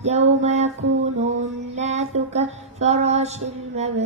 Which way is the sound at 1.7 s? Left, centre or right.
Right.